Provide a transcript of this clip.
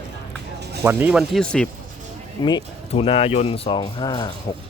วันนี้วันที่ 10 มิถุนายน 256